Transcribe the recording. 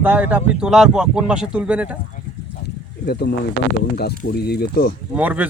এটা আপনি তোলার পর কোন মাসে তুলবেন এটা? এটা তো মনে করেন যখন গাছ পড়ে যাইবে তো মরবে।